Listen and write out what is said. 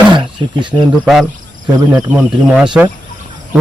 শ্রী কৃষ্ণেন্দু পাল cabinet মন্ত্রী মহাশয়।